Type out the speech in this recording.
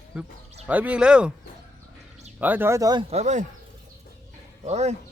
ถอยไปอีกเร็ว ถอยถอยถอยถอยไป ถอย